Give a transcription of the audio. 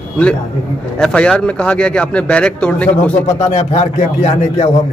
FIR में कहा गया कि आपने बैरक तोड़ने की कोशिश, पता नहीं FIR क्या किया नहीं किया वो हम।